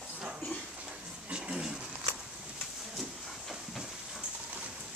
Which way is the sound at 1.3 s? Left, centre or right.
Centre.